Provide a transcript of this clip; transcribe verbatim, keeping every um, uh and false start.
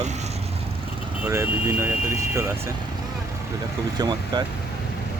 পরে বিভিন্ন জাতের স্টল আছে, এটা খুবই চমৎকার।